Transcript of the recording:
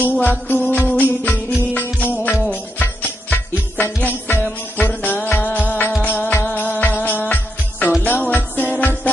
Akui dirimu insan yang sempurna. Solawat serta.